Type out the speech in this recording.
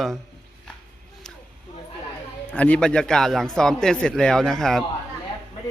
อันนี้บรรยากาศหลังซ้อมเต้นเสร็จแล้วนะครับ